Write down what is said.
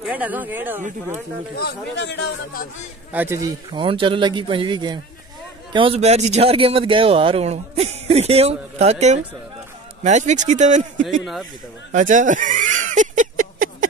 अच्छा जी, हुन चलो लगी पंजवीं गेम। क्यों जुबैर जी, चार गेम गए हो हार हुन क्यों थक गए हो? मैच फिक्स किया मैंने? अच्छा।